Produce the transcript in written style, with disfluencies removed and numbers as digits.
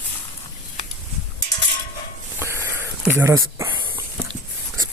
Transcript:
Зараз.